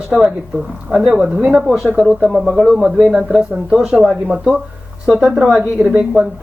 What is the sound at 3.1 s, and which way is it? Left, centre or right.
Speech, centre.